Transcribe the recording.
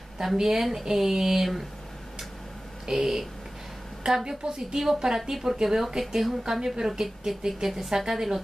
También cambios positivos para ti, porque veo que es un cambio, pero que te saca de lo